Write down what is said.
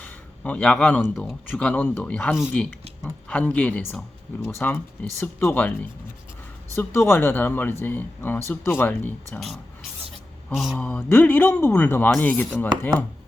야간 온도, 주간 온도, 이 한기, 한계에 대해서. 그리고 3. 이 습도 관리. 습도 관리가 다른 말이지. 습도 관리. 자, 늘 이런 부분을 더 많이 얘기했던 것 같아요.